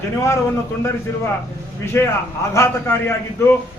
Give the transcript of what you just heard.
ಜನಿವಾರವನ್ನು ತುಂಡರಿಸಿರುವ ವಿಷಯ ಆಘಾತಕಾರಿಯಾಗಿದ್ದು.